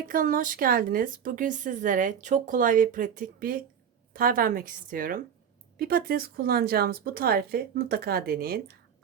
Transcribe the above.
Kanalıma hoş geldiniz. Bugün sizlere çok kolay ve pratik bir tarif vermek istiyorum. Bir patates kullanacağımız bu tarifi mutlaka deneyin.